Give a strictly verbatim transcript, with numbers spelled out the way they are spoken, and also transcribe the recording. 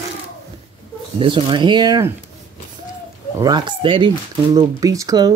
This one right here, Rock Steady, little beach clothes.